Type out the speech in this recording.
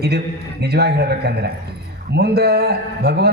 ಇದು ನಿಜವಾಗಿ ಹೇಳ್ಬೇಕಂದ್ರೆ ಮುಂದೆ ಭಗವಂತ.